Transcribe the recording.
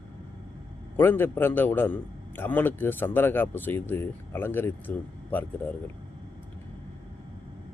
குழந்தை பிறந்தவுடன் அம்மனுக்கு சந்தன காப்பு செய்து அலங்கரித்து பார்க்கிறார்கள்.